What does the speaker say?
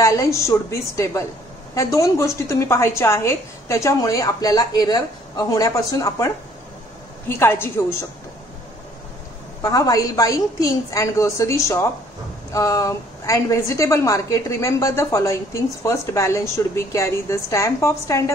Balance should be stable. ह्या दोन गोष्टी तुम्ही पाहायच्या आहेत, त्याच्यामुळे आपल्याला एरर होण्यापासून आपण ही काळजी घेऊ शकतो. पहा, while buying things and grocery shop and vegetable market, remember the following things. First, balance should be carry the stamp of standard.